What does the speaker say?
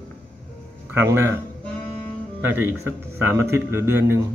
ครั้งหน้า น่าจะอีกสัก3 อาทิตย์หรือเดือนหนึ่ง